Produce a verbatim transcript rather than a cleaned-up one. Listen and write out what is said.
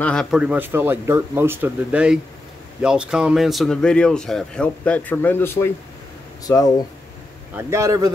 I have pretty much felt like dirt most of the day. Y'all's comments in the videos have helped that tremendously. So I got everything.